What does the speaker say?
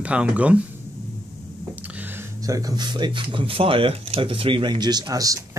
Pound gun. So it can fire over three ranges as